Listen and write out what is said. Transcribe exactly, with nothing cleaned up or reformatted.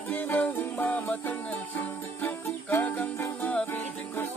Mama tangan.